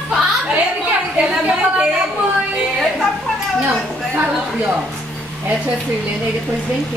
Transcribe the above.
Ela é mãe dele. Não, fala aqui, ó. É a tia Sirlene, aí depois vem quem?